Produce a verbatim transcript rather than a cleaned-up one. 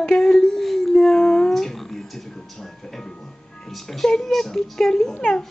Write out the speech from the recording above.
Piccolina. It's going to be a difficult time for everyone, but especially Sei mia piccolina.